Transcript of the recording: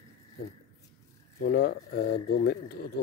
هنا.